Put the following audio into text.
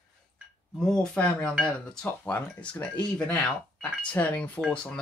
more firmly on there than the top one, it's going to even out that turning force on the